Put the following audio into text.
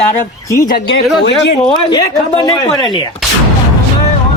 તારે કી જગ્યાએ ખોવાઈ એ તો જે ગઈ ખોવાય ને એ ખબર નહીં પડે લે.